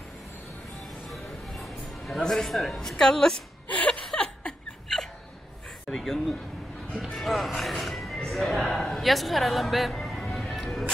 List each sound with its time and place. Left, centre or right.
1.1 s a sound: centre
2.2 s a woman's voice: centre
3.6 s chuckle: left
4.2 s laughter: centre
5.9 s a sound: centre
7.2 s speech: centre
8.6 s speech: centre
10.3 s music: centre